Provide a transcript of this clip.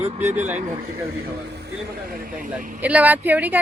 રોજ બે બે લાઈન હરખી કરવી હવા કેટલી મકા કરે ટાઈમ લાગે. એટલે વાત ફેવડી.